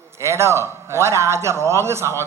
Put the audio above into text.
ഏടോ, ഒരാദ്യം wrong Sahodaran.